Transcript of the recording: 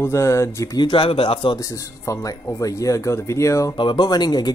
Older GPU driver, but after all, this is from like over a year ago, the video. But we're both running a